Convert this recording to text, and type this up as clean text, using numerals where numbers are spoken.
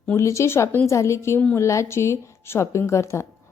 मुलीची शॉपिंग झाली की मुलाची शॉपिंग करतात.